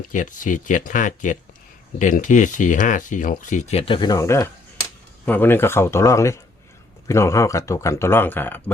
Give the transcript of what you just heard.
7 4 7 5 7 เด่นที่ 4 5 4 6 4 7เด้อพี่น้องเด้อ มาวันนี้ก็เข้าตัวร่องนี่ พี่น้องเฮากับตัวกันตัวร่องกับ